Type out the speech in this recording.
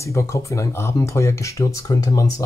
Über Kopf in ein Abenteuer gestürzt, könnte man sagen.